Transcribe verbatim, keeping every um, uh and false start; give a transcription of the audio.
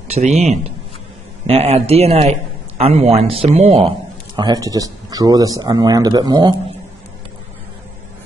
To the end. Now our D N A unwinds some more. I have to just draw this unwound a bit more.